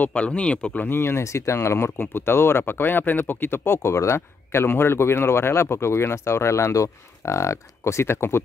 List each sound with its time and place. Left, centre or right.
0.0 s speech: left
0.8 s speech: left